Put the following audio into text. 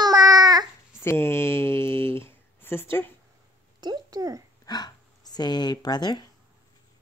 Say sister. Sister. Say brother.